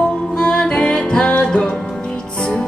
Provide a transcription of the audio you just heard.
までたどり着。